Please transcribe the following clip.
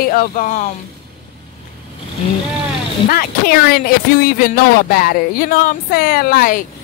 Of not caring if you even know about it. You know what I'm saying? Like,